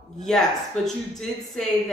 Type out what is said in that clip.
Yes, but you did say